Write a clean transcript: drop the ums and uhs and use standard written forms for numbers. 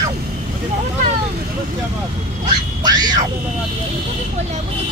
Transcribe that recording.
मुझे पता नहीं, क्या बात।